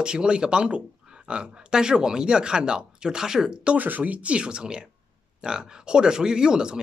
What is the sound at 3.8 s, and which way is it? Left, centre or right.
Speech, right.